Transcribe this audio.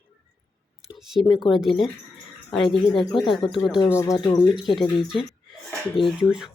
সিমে করে দিলে। আর এদিকে দেখো, তার করতে করতে ওর বাবা তরমুজ কেটে দিয়েছে, দিয়ে জুস।